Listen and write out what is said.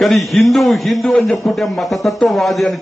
కానీ హిందూ హిందూ అని చెప్పుకుంటే మతతత్వవాది అని.